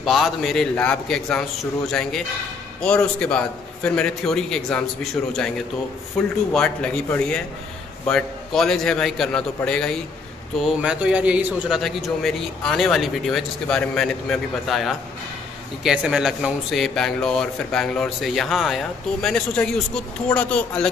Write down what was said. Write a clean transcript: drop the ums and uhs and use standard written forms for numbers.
बाद मेरे लैब के एग्ज़ाम्स शुरू हो जाएंगे और उसके बाद फिर मेरे थ्योरी के एग्ज़ाम्स भी शुरू हो जाएंगे। तो फुल टू वाट लगी पड़ी है, बट कॉलेज है भाई, करना तो पड़ेगा ही। तो मैं तो यार यही सोच रहा था कि जो मेरी आने वाली वीडियो है, जिसके बारे में मैंने तुम्हें अभी बताया कि कैसे मैं लखनऊ से बैंगलोर, फिर बैंगलोर से यहाँ आया, तो मैंने सोचा कि उसको थोड़ा तो अलग।